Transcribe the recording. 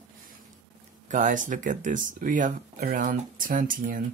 Guys, look at this. We have around 20 in.